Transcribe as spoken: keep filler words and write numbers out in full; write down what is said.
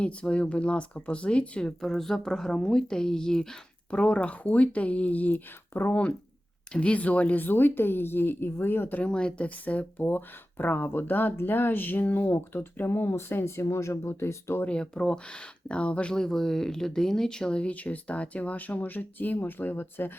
Свою, будь ласка, позицію, запрограмуйте її, прорахуйте її, провізуалізуйте її, і ви отримаєте все по праву. Да? Для жінок тут в прямому сенсі може бути історія про важливої людини чоловічої статі в вашому житті. Можливо, це.